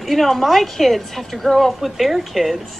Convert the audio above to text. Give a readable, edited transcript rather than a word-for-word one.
You know, my kids have to grow up with their kids.